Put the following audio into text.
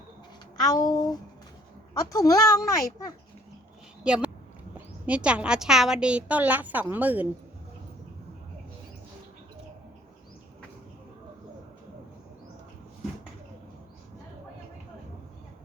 เอาถุงรองหน่อยป่ะ เดี๋ยว นี่จ้ะราชาวดีต้นละ20,000